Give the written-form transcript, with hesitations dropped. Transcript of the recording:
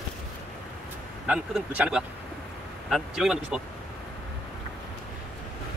난 흙은 넣지 않을 거야. 난 지렁이만 넣고 싶어.